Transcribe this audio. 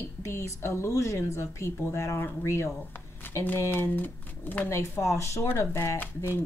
These illusions of people that aren't real. And then when they fall short of that, then